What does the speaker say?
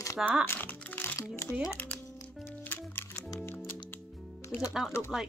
That. Can you see it? Does it not look like